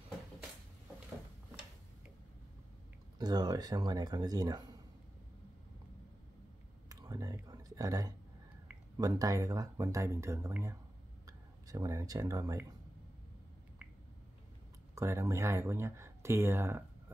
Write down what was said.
Rồi xem ngoài này còn cái gì nào. Ngoài này còn à đây, vân tay đây các bác, vân tay bình thường các bác nhé. Xem ngoài này nó chạy Android mấy. Con này đang 12 các bác nhé. Thì.